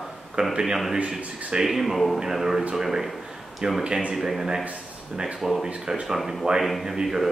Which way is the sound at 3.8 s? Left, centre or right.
Centre.